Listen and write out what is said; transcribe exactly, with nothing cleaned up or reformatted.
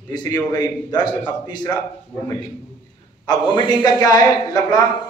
दूसरी हो गई दस्त, अब तीसरा वोमिटिंग। अब वोमिटिंग का क्या है लफड़ा?